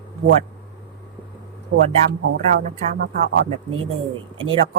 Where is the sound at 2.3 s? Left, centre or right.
Right.